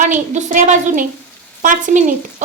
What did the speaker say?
आणि दुसऱ्या बाजूने 5 मिनिट.